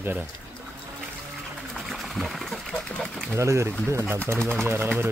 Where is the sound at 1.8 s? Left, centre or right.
Centre.